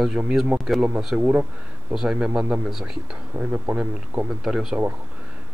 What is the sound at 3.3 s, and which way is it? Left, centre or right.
Speech, right.